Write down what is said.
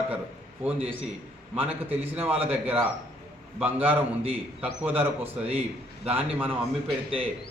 Phone చేసి మనకు తెలిసిన వాళ్ళ దగ్గర బంగారం ఉంది, తక్కువ ధరకు వస్తుంది, దాన్ని మనం అమ్మి పెడితే.